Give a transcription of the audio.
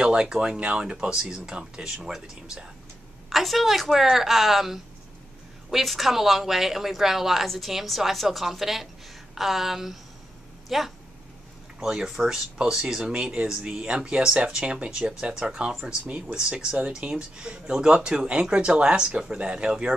Like going now into postseason competition, where the team's at? I feel like we've come a long way and we've grown a lot as a team, so I feel confident. Yeah. Well, your first postseason meet is the MPSF Championships. That's our conference meet with 6 other teams. You'll go up to Anchorage, Alaska for that. Have you ever